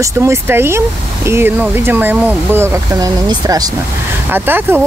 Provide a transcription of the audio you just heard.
Что мы стоим, и, ну, видимо, ему было как-то, наверное, не страшно. А так его.